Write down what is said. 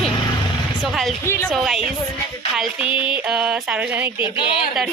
So guys, खालती सार्वजनिक देवी आहे तर.